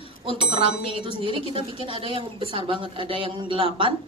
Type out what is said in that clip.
Untuk RAM-nya itu sendiri kita bikin ada yang besar banget, ada yang 8.